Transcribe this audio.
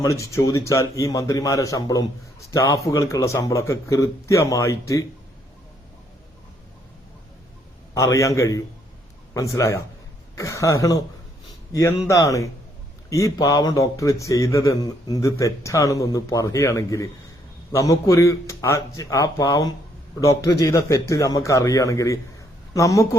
നമ്മൾ ചോദിച്ചാൽ ഈ മന്ത്രിമാരെ ശമ്പളം, സ്റ്റാഫുകൾക്കുള്ള ശമ്പളമൊക്കെ കൃത്യമായിട്ട് അറിയാൻ കഴിയും. മനസ്സിലായ? കാരണം എന്താണ് ഈ പാവം ഡോക്ടർ ചെയ്തത്, എന്ത് തെറ്റാണെന്നൊന്ന് പറയുകയാണെങ്കിൽ നമുക്കൊരു ആ പാവം ഡോക്ടർ ചെയ്ത തെറ്റ് നമുക്ക് അറിയുകയാണെങ്കിൽ നമുക്ക്.